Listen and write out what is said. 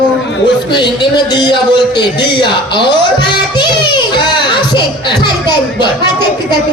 उसको हिंदी में दिया बोलते, दिया और बाती. हा. असे छान. बर. वाचायची.